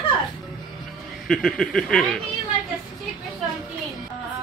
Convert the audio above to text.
I need like a stick or something.